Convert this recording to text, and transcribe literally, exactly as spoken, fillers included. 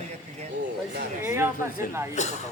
এই।